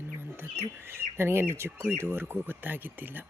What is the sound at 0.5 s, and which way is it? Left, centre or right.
Speech, right.